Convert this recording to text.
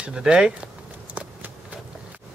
Today.